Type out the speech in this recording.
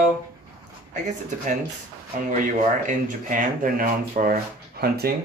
I guess it depends on where you are. In Japan, they're known for hunting.